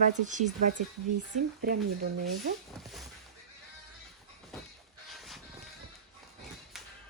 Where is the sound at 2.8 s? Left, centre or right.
Centre.